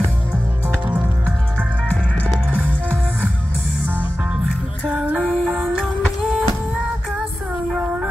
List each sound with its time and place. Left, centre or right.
5.2 s music: centre